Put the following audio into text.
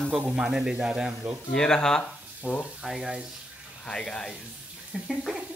उनको घुमाने ले जा रहे हैं हम लोग। ये रहा वो। Hi guys. Hi guys.